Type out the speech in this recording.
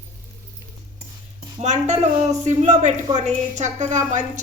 మంటను సిమ్లో పెట్టుకొని చక్కగా మంచి.